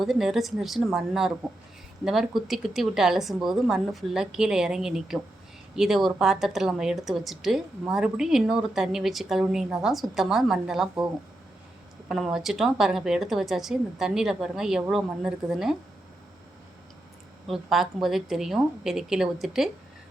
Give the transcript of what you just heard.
நெரிசு நெரிசுன்னு மண்ணாக இருக்கும். இந்த மாதிரி குத்தி குத்தி விட்டு அலசும்போது மண் ஃபுல்லாக கீழே இறங்கி நிற்கும். இதை ஒரு பாத்திரத்தில் நம்ம எடுத்து வச்சுட்டு மறுபடியும் இன்னொரு தண்ணி வச்சு கழுவுனிங்கன்னா தான் சுத்தமாக மண்ணெல்லாம் போகும். இப்போ நம்ம வச்சுட்டோம் பாருங்கள். இப்போ எடுத்து வச்சாச்சு. இந்த தண்ணியில் பாருங்கள் எவ்வளோ மண் இருக்குதுன்னு உங்களுக்கு பார்க்கும்போதே தெரியும். இப்போ இதை கீழே ஊற்றிட்டு.